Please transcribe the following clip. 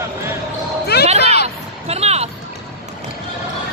Cut him off. Cut him off.